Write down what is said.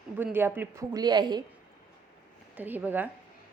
बुंदी आपली फुगली आहे. तर हे बघा.